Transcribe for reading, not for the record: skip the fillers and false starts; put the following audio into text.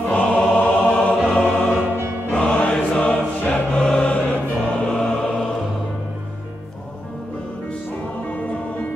Follow, rise up, shepherd, and follow. Follow, star.